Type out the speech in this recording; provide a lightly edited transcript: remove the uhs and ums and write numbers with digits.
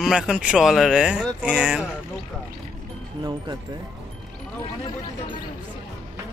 আমরা এখন ট্রলারে এন্ড নৌকাতে।